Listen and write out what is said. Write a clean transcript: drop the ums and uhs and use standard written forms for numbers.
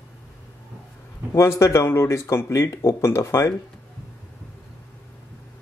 Once the download is complete, open the file.